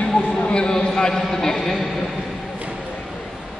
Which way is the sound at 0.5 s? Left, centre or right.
Left.